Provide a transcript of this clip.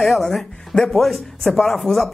ela, né? Depois, você parafusa a